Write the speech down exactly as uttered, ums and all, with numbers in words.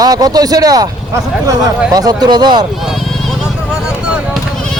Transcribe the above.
হ্যাঁ, কত হয়েছে এটা? পঁচাত্তর হাজার।